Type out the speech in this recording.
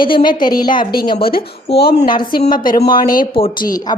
எதுவுமே தெரியல அப்படிங்கும்போது ஓம் நரசிம்ம பெருமானே போற்றி.